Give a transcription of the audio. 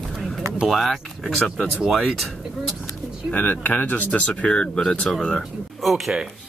Black, except it's white, and it kind of just disappeared, but it's over there. Okay.